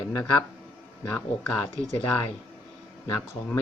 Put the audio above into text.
นะครับนะโอกาสที่จะได้ นะของไม่